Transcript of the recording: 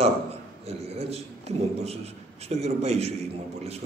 Θαύμα, έλεγαν έτσι. Ήμουν στο Γερο Παΐσιο ήμουν πολλές φορές.